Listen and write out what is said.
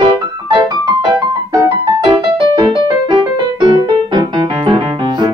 (no speech)